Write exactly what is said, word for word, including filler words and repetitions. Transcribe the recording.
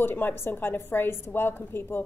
It might be some kind of phrase to welcome people.